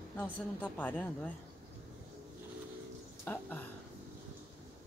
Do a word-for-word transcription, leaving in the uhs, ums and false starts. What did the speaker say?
Não, você não tá parando, é? Ah, ah.